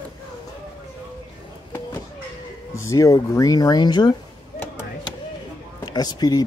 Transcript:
Zeo Green Ranger. Nice. SPD